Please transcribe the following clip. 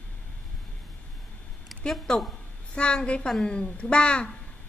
Tiếp tục sang cái phần thứ ba.